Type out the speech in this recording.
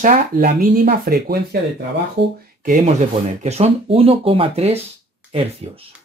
A la mínima frecuencia de trabajo que hemos de poner, que son 1,3 hercios.